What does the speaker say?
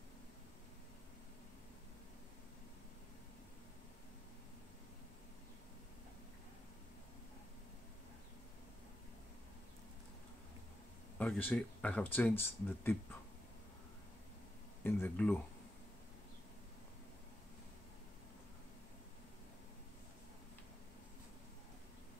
Now you see I have changed the tip in the glue.